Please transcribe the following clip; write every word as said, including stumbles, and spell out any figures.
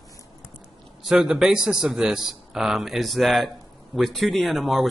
So the basis of this um, is that with two D N M R,